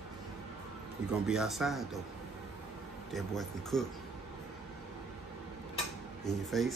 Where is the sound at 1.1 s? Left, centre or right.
Centre.